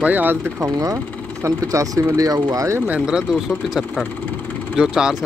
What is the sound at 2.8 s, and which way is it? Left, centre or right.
Speech, centre.